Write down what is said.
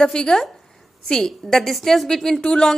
The figure, see the distance between two long